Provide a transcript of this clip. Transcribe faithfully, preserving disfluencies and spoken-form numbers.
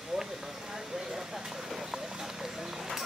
Može, može.